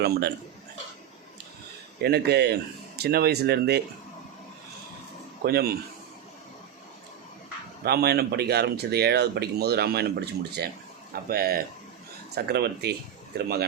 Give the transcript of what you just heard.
வளமுடன். எனக்கு சின்ன வயசுலேருந்தே கொஞ்சம் ராமாயணம் படிக்க ஆரம்பித்தது. 7வது படிக்கும்போது ராமாயணம் படித்து முடித்தேன். அப்போ சக்கரவர்த்தி திருமகன்.